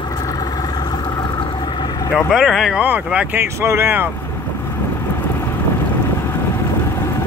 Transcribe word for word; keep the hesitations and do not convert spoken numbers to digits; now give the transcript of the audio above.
Y'all better hang on, 'cause I can't slow down.